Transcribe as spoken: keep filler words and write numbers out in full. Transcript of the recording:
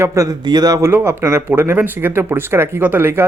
আপনাদের দিয়ে দেওয়া হলো, আপনারা পড়ে নেবেন। সেক্ষেত্রে পরিষ্কার একই কথা লেখা।